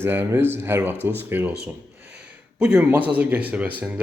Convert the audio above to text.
İzləyicilərimiz, hər vaxtınız xeyir olsun. Bu gün Masazır qəsəbəsində.